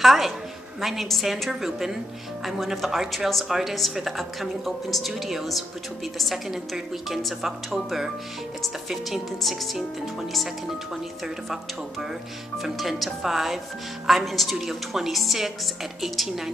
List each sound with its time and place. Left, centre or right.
0.0 s speech: centre
12.6 s speech: centre